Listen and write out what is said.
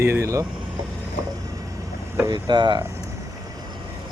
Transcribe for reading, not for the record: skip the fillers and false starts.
দিয়ে দিল। তো এটা।